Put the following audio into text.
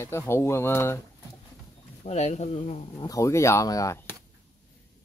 Tới hù rồi mà. Mới đây nó thụi cái giò mà rồi.